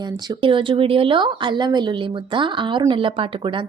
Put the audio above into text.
అంశు. ఈరోజు వీడియోలో అల్లం వెల్లుల్లి ముద్ద 6 నెలల పాటు కూడా.